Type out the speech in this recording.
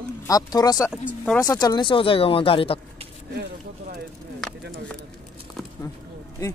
आप थोड़ा सा, थोड़ा सा चलने से हो जाएगा वहाँ गाड़ी तक।